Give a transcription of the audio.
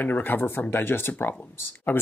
To recover from digestive problems. I was